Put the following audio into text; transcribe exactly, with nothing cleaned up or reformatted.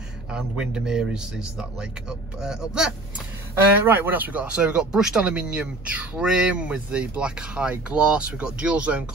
And Windermere is, is that lake up, uh, up there. Uh, right, what else we got? So we've got brushed aluminium trim with the black high gloss. We've got dual zone